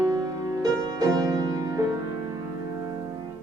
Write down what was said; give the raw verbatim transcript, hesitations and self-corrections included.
(no speech)